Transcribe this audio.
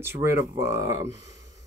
Rid of.